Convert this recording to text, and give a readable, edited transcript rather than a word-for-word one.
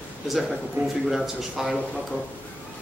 Ezeknek a konfigurációs fájloknak a